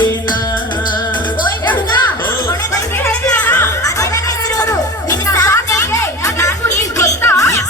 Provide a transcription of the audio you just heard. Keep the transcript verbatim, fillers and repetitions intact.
ಓಯ್ ಹುಡುಗ, ಕೊನೆದಾಗಿ ಹೇಳಿದ್ನಲ್ಲ, ಅದೇ ನನ್ನ ಹೆಸರು. ನಿನ್ನ ಸಾಧನೆಗೆ ನಾನು ಕೀರ್ತಿ. ಗೊತ್ತಾ?